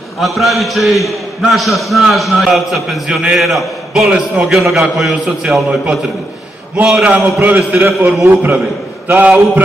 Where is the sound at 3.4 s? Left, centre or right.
Centre.